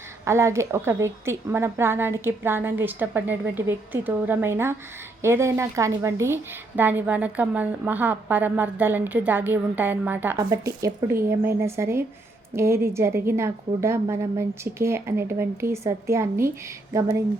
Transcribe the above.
అలాగే ఒక వ్యక్తి మన ప్రాణానికి ప్రాణంగా ఇష్టపడినటువంటి వ్యక్తి దూరమైన ఏదైనా కానివ్వండి, దాని వెనక మహా పరమార్థాలన్నిటి దాగి ఉంటాయన్నమాట. కాబట్టి ఎప్పుడు ఏమైనా సరే ఏది జరిగినా కూడా మన మంచికే అనేటువంటి సత్యాన్ని గమనించాలి.